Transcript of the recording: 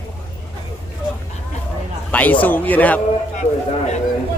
ไปสูงอยู่นะครับ ช่วยได้เลย